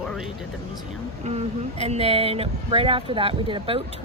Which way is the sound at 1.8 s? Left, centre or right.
Centre.